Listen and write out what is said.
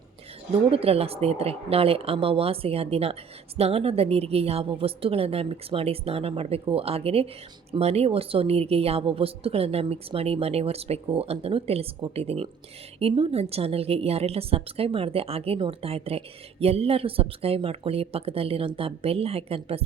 ನೋಡಿದ್ರಲ್ಲ ಸ್ನೇಹಿತರೆ, ನಾಳೆ ಅಮಾವಾಸ್ಯೆಯ ದಿನ ಸ್ನಾನದ ನೀರಿಗೆ ಯಾವ ವಸ್ತುಗಳನ್ನು ಮಿಕ್ಸ್ ಮಾಡಿ ಸ್ನಾನ ಮಾಡಬೇಕು, ಹಾಗೆಯೇ ಮನೆ ಒರೆಸೋ ನೀರಿಗೆ ಯಾವ ವಸ್ತುಗಳನ್ನು ಮಿಕ್ಸ್ ಮಾಡಿ ಮನೆ ಒರೆಸ್ಬೇಕು ಅಂತಲೂ ತಿಳಿಸ್ಕೊಟ್ಟಿದ್ದೀನಿ. ಇನ್ನೂ ನನ್ನ ಚಾನಲ್ಗೆ ಯಾರೆಲ್ಲ ಸಬ್ಸ್ಕ್ರೈಬ್ ಮಾಡದೆ ಹಾಗೇ ನೋಡ್ತಾ ಇದ್ದರೆ ಎಲ್ಲರೂ ಸಬ್ಸ್ಕ್ರೈಬ್ ಮಾಡ್ಕೊಳ್ಳಿ. ಪಕ್ಕದಲ್ಲಿರೋಂಥ bell icon press.